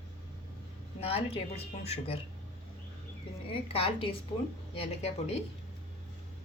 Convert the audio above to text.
4 table spoon sugar, പിന്നെ 1/4 teaspoon ഏലക്കാപ്പൊടി.